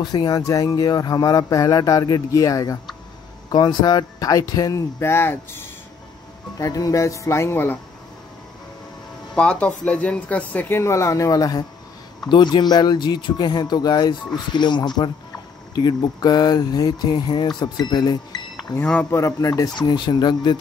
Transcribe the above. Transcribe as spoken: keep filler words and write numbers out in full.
से यहाँ जाएंगे और हमारा पहला टारगेट ये आएगा, कौन सा? Titan badge, Titan badge flying वाला, path of legends का सेकेंड वाला आने वाला है। दो जिम बैटल जीत चुके हैं, तो गाइस उसके लिए वहाँ पर टिकट बुक कर लेते हैं। सबसे पहले यहाँ पर अपना डेस्टिनेशन रख देते।